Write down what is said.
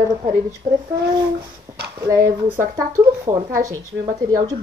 Levo aparelho de pressão, levo... Só que tá tudo fora, tá, gente? Meu material de